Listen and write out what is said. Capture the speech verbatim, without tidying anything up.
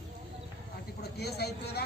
అంటే ఇప్పుడు కేసు అయిపోయేదా?